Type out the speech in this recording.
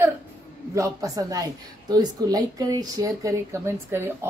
अगर ब्लॉग पसंद आए तो इसको लाइक करें, शेयर करें, कमेंट्स करें।